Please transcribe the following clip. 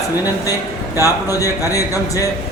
વિનંતી કે આપણો જે કાર્યક્રમ છે.